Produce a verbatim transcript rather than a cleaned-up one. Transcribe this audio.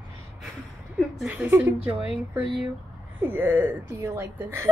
Is this enjoying for you? Yes. Do you like this?